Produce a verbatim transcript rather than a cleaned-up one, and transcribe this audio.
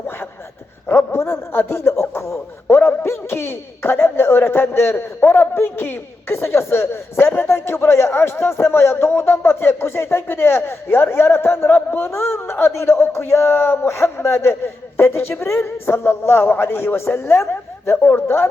Muhammed, Rabbinin adıyla oku. O Rabbin ki kalemle öğretendir. O Rabbin ki kısacası zerreden kübraya, arştan semaya, doğudan batıya, kuzeyden güneye yar- yaratan Rabbinin adıyla oku ya Muhammed dedi Cibril sallallahu aleyhi ve sellem ve oradan.